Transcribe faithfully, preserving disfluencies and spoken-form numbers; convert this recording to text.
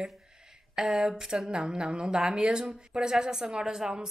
Uh, portanto, não, não, não dá mesmo. Para já já são horas de almoço.